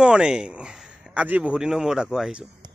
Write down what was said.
Morning. আজি বহুদিনৰ মূৰত আকৌ আহিছোঁ।